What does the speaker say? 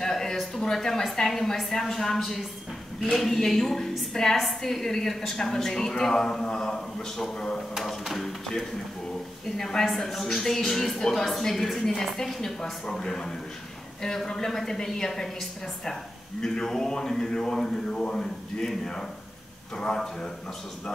Stuburo temą stengiamasi amžių amžiais bėgyje jų spręsti ir kažką padaryti. Несмотря на высокоразвитую технику, Ir nepaisant aukštai išvystytos medicininės technikos, проблема не решена. Problema tebelieka neišspręsta. Миллионы, миллионы, миллионы денег тратят на создание.